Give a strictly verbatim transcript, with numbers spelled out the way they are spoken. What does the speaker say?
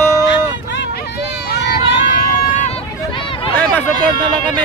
Eh, pa-support na lang kami.